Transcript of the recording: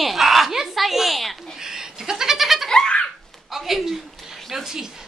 Yes, I am. Okay, no teeth.